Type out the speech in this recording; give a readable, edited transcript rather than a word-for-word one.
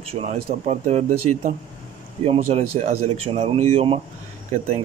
Seleccionar esta parte verdecita y vamos a seleccionar un idioma que tenga.